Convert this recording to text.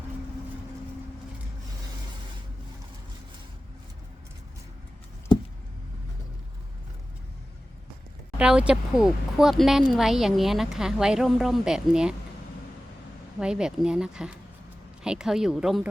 เราจะผูกควบแน่นไว้อย่างเงี้ยนะคะ ไว้ร่มๆแบบเนี้ย ไว้แบบเนี้ยนะคะ ให้เขาอยู่ร่ม